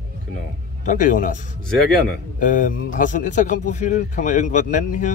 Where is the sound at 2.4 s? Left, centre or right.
Left.